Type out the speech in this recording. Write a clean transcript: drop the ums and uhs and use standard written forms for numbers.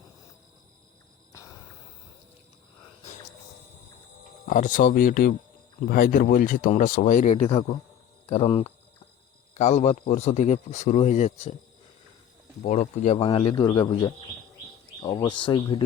আর সব ইউটিউব ভাইদের বলছি, তোমরা সবাই রেডি থাকো, কারণ কাল বাদ পরশু থেকে শুরু হয়ে যাচ্ছে বড় পূজা, বাঙালি দুর্গা পূজা। অবশ্যই ভিডিও।